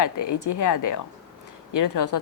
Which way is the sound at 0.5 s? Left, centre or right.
Left.